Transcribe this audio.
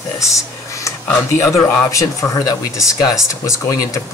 This. The other option for her that we discussed was going into